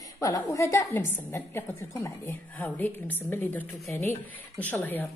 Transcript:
Voilà، وهذا المسمن اللي قلت لكم عليه، هاوليك المسمن اللي درتو ثاني ان شاء الله يا.